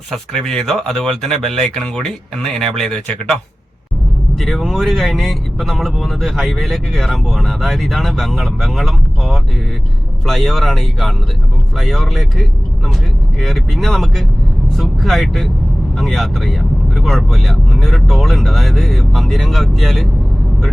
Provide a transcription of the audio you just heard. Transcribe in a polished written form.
Subscribe ചെയ്തോ, അതുപോലെ തന്നെ ബെല്ലൈക്കണും കൂടി ഒന്ന് എനേബിൾ ചെയ്ത് വെച്ചേക്കട്ടോ. തിരുവങ്ങൂര് കഴിഞ്ഞ് ഇപ്പം നമ്മൾ പോകുന്നത് ഹൈവേയിലേക്ക് കയറാൻ പോവാണ്. അതായത് ഇതാണ് വെങ്ങളം ഫ്ലൈ ഓവർ ആണ് ഈ കാണുന്നത്. അപ്പം ഫ്ലൈ ഓവറിലേക്ക് നമുക്ക് കയറി പിന്നെ നമുക്ക് സുഖമായിട്ട് അങ്ങ് യാത്ര ചെയ്യാം, ഒരു കുഴപ്പമില്ല. മുന്നേ ഒരു ടോൾ ഉണ്ട്, അതായത് പന്തിരങ്കം എത്തിയാൽ ഒരു